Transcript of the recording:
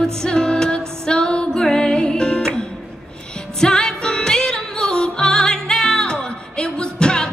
To look so great. Time for me to move on now. It was probably.